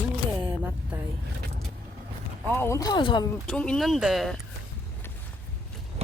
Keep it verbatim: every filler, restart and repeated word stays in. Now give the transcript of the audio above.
게 맞다. 아, 원탕한 사람 좀 있는데.